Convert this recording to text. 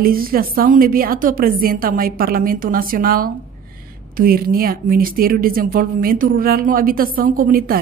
Lejizlasaun ne'ebé atu aprezenta mai Parlamentu Nasionál. Tuir nia, Ministériu Dezenvolvimentu Rurál no Abitasaun Komunitária.